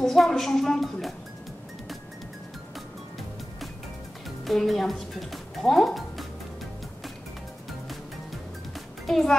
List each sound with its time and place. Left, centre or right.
0.0 s a woman's voice: centre
4.5 s speech: centre
9.0 s a child's voice: centre